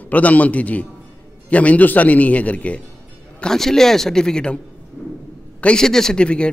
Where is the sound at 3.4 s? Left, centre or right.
Centre.